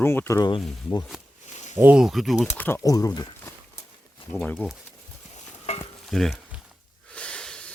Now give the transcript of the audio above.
이런 것들은 뭐, 어우, 그래도 이거 크다. 어우, 여러분들. 이거 말고, 얘네.